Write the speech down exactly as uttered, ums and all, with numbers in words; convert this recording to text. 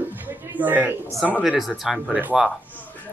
Uh, some of it is the time put in. Wow.